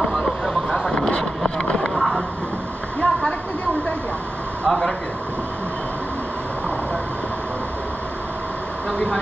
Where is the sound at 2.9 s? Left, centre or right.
Left.